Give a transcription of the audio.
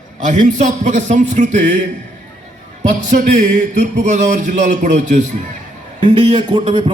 ఆ హింసాత్మక సంస్కృతి పచ్చటి తూర్పుగోదావరి జిల్లాలో కూడా వచ్చేసింది. ఎన్డీఏ కూటమి.